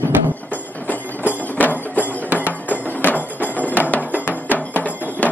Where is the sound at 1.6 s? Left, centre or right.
Left.